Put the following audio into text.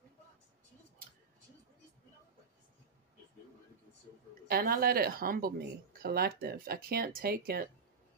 And I let it humble me, collective. I can't take it.